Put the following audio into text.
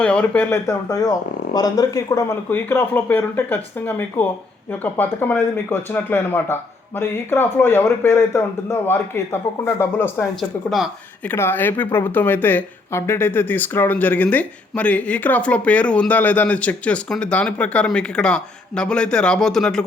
ఎవరి పేర్లు అయితే ఉంటాయో వారందరికీ కూడా మనకు ఈ క్రాఫ్లో పేరుంటే ఖచ్చితంగా మీకు ఈ యొక్క పథకం అనేది మీకు వచ్చినట్లే అనమాట. మరి ఈ క్రాఫ్లో ఎవరి పేరు అయితే ఉంటుందో వారికి తప్పకుండా డబ్బులు వస్తాయని చెప్పి కూడా ఇక్కడ ఏపీ ప్రభుత్వం అయితే అప్డేట్ అయితే తీసుకురావడం జరిగింది. మరి ఈ క్రాఫ్లో పేరు ఉందా లేదా అనేది చెక్ చేసుకోండి. దాని ప్రకారం మీకు ఇక్కడ డబ్బులు అయితే రాబోతున్నట్లు.